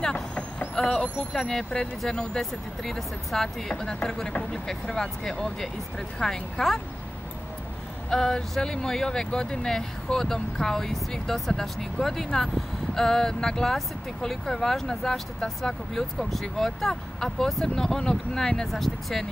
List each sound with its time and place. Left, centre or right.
0.0 s vehicle: left
0.7 s speech: centre
8.1 s speech: centre